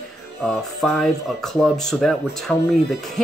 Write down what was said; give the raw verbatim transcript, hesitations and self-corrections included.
Uh, five of clubs, so that would tell me the king.